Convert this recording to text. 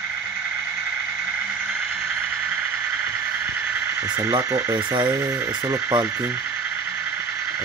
Esos son los parking.